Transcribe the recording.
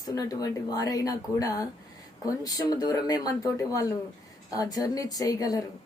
చేస్తున్నటువంటి వారైనా కూడా కొంచెం దూరమే మనతోటి వాళ్ళు జర్నీ చేయగలరు.